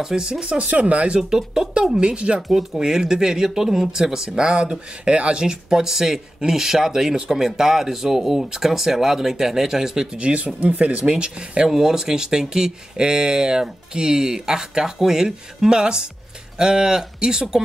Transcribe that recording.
Sensacionais, eu tô totalmente de acordo com ele, deveria todo mundo ser vacinado, a gente pode ser linchado aí nos comentários ou cancelado na internet a respeito disso, infelizmente é um ônus que a gente tem que arcar com ele, mas isso.